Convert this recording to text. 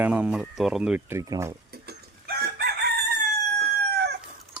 നമ്മൾ തുറന്നു വിട്ടിരിക്കുന്നത്.